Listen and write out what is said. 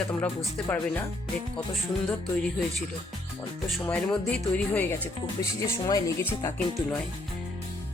তোমরা বুঝতে পারবে না যে কত সুন্দর তৈরি হয়েছিল। অল্প সময়ের মধ্যেই তৈরি হয়ে গেছে, খুব বেশি যে সময় লেগেছে তা কিন্তু নয়।